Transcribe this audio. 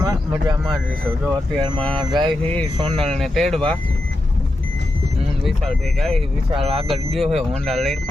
મજામાં જ રહીશો. જો અત્યારમાં જાય છે સોનલને તેડવા. હું ને વિશાલ બે જાય છે. વિશાલ આગળ ગયો છે હોન્ડા લઈને.